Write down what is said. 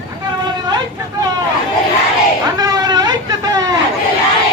అంగన్వాడీ ఐక్యత! అంగన్వాడీ ఐక్యత!